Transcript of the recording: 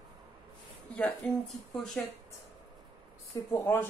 Il y a une petite pochette, c'est pour ranger.